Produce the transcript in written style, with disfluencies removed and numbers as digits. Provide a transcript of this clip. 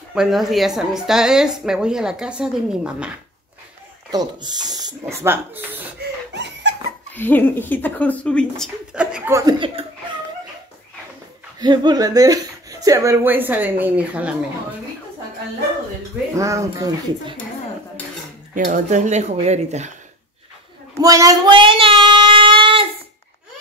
Buenos días, amistades. Me voy a la casa de mi mamá. Todos nos vamos. Y mi hijita con su vinchita de conejo. Por la negra se avergüenza de mí, mi hija la menor. No, gritas al lado del velo. Ah, ok, hijita. Yo, entonces lejos voy ahorita. ¡Buenas, buenas!